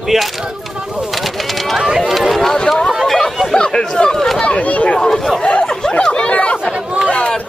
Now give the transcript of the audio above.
Via.